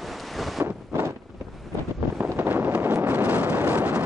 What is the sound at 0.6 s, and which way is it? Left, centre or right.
Wind noise, right.